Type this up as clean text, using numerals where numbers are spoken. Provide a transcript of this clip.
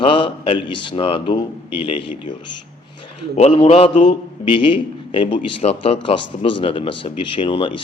El isnadu ileyhi diyoruz. Vel muradu bihi, yani bu isnattan kastımız nedir mesela? Bir şeyin ona